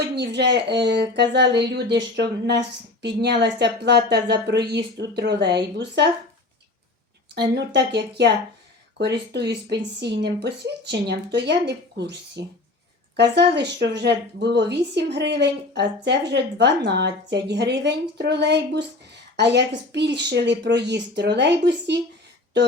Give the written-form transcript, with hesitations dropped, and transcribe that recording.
Сьогодні вже казали люди, що в нас піднялася плата за проїзд у тролейбусах. Ну, так як я користуюсь пенсійним посвідченням, то я не в курсі. Казали, що вже було 8 гривень, а це вже 12 гривень тролейбус. А як збільшили проїзд в тролейбусі, то